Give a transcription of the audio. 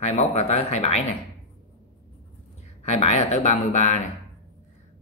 21 là tới 27 này, 27 là tới 33 này.